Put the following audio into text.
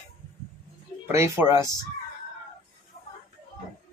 Pray for us.